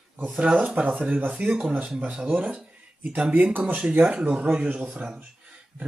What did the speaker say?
Gofradas para hacer el vacío con las envasadoras y también cómo sellar los rollos gofrados.